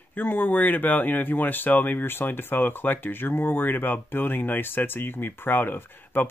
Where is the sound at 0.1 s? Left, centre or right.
Left.